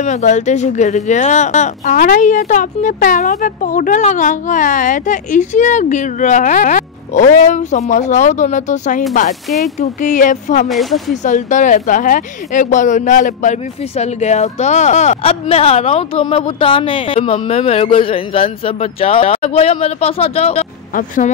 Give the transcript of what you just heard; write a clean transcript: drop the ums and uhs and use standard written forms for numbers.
मैं गलती से गिर गया। आ रही है तो अपने पैरों पे पाउडर लगा कर आया था, इसीलिए गिर रहा है। और समझ रहा हूँ तूने तो सही बात की, क्योंकि ये हमेशा फिसलता रहता है। एक बार तो नाले पर भी फिसल गया था। अब मैं आ रहा हूँ तो मैं बताने। मम्मी मेरे को इस इंसान से बचाओ। भैया मेरे पास आ जाओ। अब।